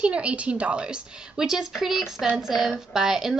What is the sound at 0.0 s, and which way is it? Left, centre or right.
Speech, right.